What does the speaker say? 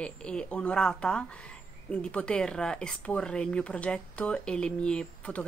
E onorata di poter esporre il mio progetto e le mie fotografie.